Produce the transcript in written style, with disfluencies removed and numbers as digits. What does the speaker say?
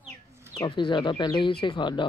काफ़ी ज़्यादा पहले ही से खाद डाल।